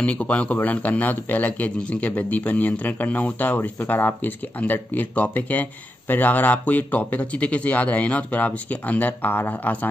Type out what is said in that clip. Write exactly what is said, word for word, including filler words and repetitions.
अनेक उपायों का वर्णन करना है। तो पहला क्या है, जनसंख्या वृद्धि पर नियंत्रण करना होता है। और इस प्रकार आपके इसके अंदर ये टॉपिक है। फिर अगर आपको ये टॉपिक अच्छी तरीके से याद रहे ना तो फिर आप इसके अंदर आसानी।